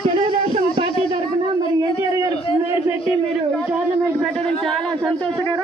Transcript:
Telugu Desam party తరఫున మరి ఎన్టీఆర్ గారు పేరు పెట్టి మీరు ఈ టోర్నమెంట్ పెట్టడం చాలా సంతోషకరం.